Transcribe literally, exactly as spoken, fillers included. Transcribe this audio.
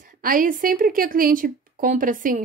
Aí, sempre que a cliente compra, assim,